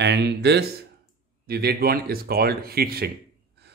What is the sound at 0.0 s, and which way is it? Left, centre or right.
Speech, right.